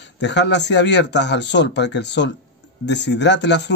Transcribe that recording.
Dejarlas así abiertas al sol para que el sol deshidrate la fruta.